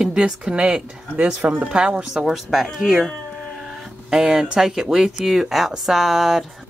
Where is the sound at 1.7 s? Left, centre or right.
Centre.